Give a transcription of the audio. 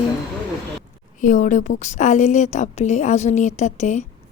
एवढे बुक्स आलेले आहेत आपले, अजून येतात ते.